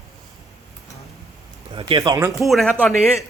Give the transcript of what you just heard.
เกรด2ทั้งคู่นะครับตอนนี้